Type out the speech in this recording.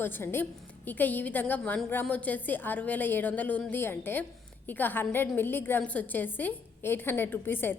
వచ్చండి. ఇక ఈ విధంగా 1 గ్రామ్ వచ్చేసి 6700 ఉంది అంటే ఇక 100 మిల్లీగ్రామ్స్ వచ్చేసి 800 రూపీస్ అయితే.